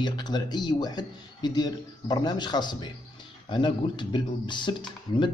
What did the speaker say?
يقدر اي واحد يدير برنامج خاص به. أنا قلت بالسبت نمد.